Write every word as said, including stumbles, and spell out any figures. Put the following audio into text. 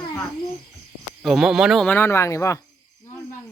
โอ้หมอหมอโนมานอนวางนี่บ่ นอนบาง